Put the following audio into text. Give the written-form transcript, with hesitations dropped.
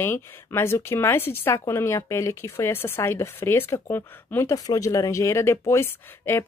Mas o que mais se destacou na minha pele aqui foi essa saída fresca com muita flor de laranjeira. Depois,